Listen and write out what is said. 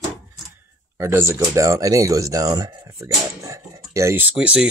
Or does it go down? I think it goes down. I forgot. Yeah, you squeeze, so you